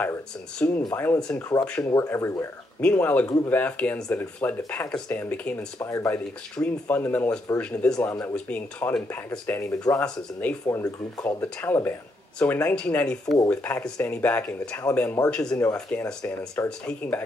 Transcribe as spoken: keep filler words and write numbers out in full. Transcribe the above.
Pirates, and soon violence and corruption were everywhere. Meanwhile, a group of Afghans that had fled to Pakistan became inspired by the extreme fundamentalist version of Islam that was being taught in Pakistani madrasas, and they formed a group called the Taliban. So in nineteen ninety-four, with Pakistani backing, the Taliban marches into Afghanistan and starts taking back